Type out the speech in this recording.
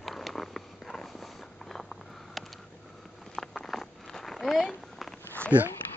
بیا.